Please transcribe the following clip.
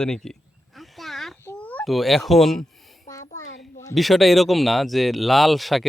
নাকি? তো এখন বিষয়টা এরকম না যে লাল শাকের।